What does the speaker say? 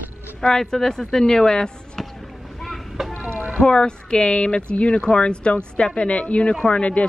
All right, so this is the newest horse game. It's Unicorns, Don't Step in It, Unicorn Edition.